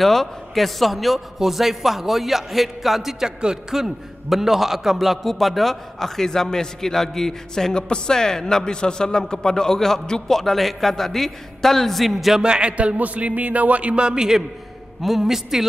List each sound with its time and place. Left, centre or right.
0.0 s a man's voice: centre
12.4 s a man's voice: right
15.0 s a woman's voice: centre